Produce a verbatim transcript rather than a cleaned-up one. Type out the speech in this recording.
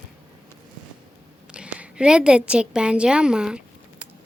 Reddedecek bence ama.